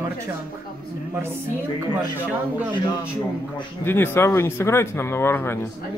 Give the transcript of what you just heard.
Марчанг. Марсинг, Марчанга, Мурчунг. Денис, а вы не сыграете нам на варгане?